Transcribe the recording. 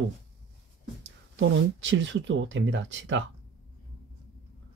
또는 칠수도 됩니다. 치다.